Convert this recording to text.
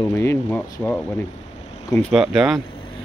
Me in what's what when he comes back down.